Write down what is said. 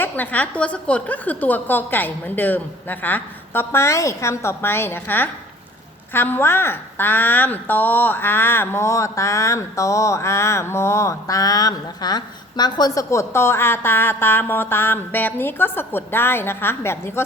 กนะคะ ตัวสะกดก็คือตัวกอไก่เหมือนเดิมนะคะ ต่อไปคำต่อไปนะคะ คำว่า ตามตออามอตามตออามอตามนะคะ บางคนสะกดตออาตาตามอตาม แบบนี้ก็สะกดได้นะคะ แบบนี้ก็